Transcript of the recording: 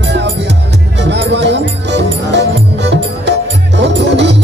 صاحب به آيل آهن. مهربانيون.